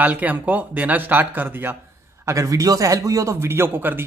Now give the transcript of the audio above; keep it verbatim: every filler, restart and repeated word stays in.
के हमको देना स्टार्ट कर दिया। अगर वीडियो से हेल्प हुई हो तो वीडियो को कर दीजिए।